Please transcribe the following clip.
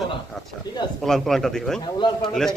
আচ্ছা, ঠিক আছে। পোলানটা দেখি ভাই। হ্যাঁ, উলান পালানটা।